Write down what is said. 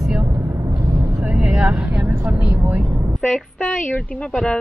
So dije, ya mejor ni voy. Sexta y última parada.